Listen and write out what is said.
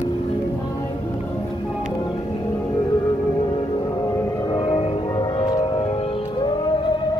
And I will follow you.